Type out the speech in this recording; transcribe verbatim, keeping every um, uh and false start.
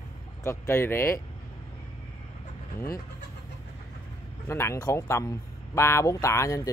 Cực kỳ rẻ. Ừ. Nó nặng khoảng tầm ba bốn tạ nha anh chị.